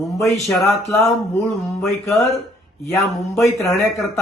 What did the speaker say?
मुंबई शहरातला मूळ मुंबईकर या मुंबईत राहण्याकरता.